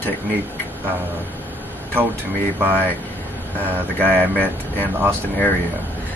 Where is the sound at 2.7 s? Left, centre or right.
Left.